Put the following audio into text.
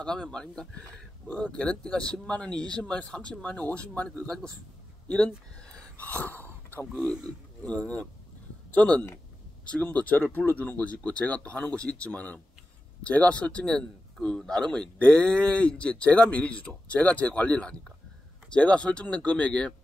나가면 말입니다. 뭐 개런티가 10만 원이 20만 원, 30만 원, 50만 원 그거 가지고 이런 참 저는 지금도 저를 불러주는 곳이 있고 제가 또 하는 곳이 있지만은 제가 설정한 그 나름의 내 이제 제가 매니저죠. 제가 제 관리를 하니까 제가 설정된 금액에.